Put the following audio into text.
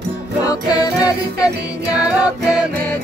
Lo que me dice niña, lo que me